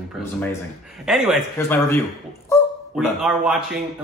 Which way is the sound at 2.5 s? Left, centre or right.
Centre.